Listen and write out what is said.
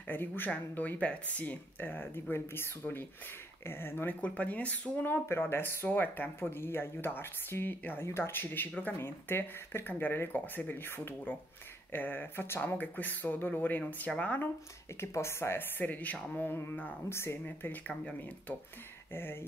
Ricucendo i pezzi di quel vissuto lì. Non è colpa di nessuno, però adesso è tempo di aiutarci reciprocamente per cambiare le cose per il futuro. Facciamo che questo dolore non sia vano e che possa essere, diciamo, un seme per il cambiamento.